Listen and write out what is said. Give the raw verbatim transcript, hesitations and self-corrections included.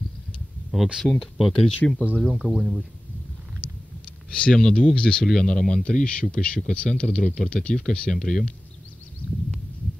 Ваксунг, покричим, позовем кого-нибудь. Всем на двух, здесь Ульяна Роман три, Щука, Щука, центр, дробь портативка, всем прием.